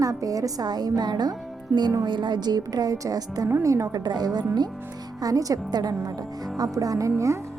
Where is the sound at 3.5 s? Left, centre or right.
Right.